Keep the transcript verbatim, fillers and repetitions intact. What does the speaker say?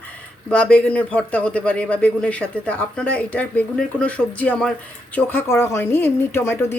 বা বেগুনের ভর্তা হতে পারে বা বেগুনের সাথে। তা আপনারা এটার বেগুনের কোনো সবজি আমার চোখা করা হয়নি, এমনি টমেটো দিয়ে।